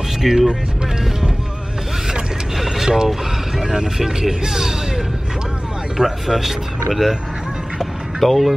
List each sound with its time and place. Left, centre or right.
0.2 s speech: centre
2.5 s vehicle: centre
3.5 s speech: centre
8.2 s speech: centre